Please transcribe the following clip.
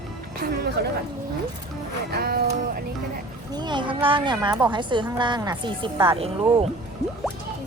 เขาเลือกก่อนเอาอันนี้ก็ได้ นี่ไงข้างล่างเนี่ยม้าบอกให้ซื้อข้างล่างนะ40 บาทเองลูก